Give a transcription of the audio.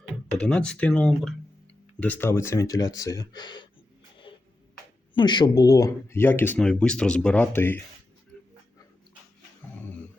11 номер, де ставиться вентиляція. Ну, щоб було якісно і швидко збирати.